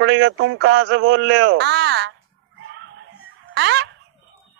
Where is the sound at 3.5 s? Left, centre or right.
Right.